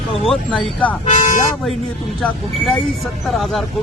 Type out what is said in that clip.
होत नाही का? या बहिणी तुमच्या कुठल्याही 70,000.